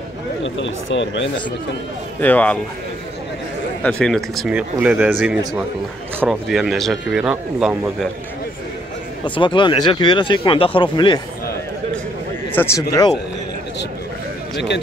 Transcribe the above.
46 حنا كان. ايوا على الله. 2300 ولادها زينين تبارك الله. الخروف ديال النعجه الكبيرة اللهم بارك. تبارك الله النعجه الكبيرة تيكون عندها خروف مليح. تتشبعوا. كتشبعوا. كان.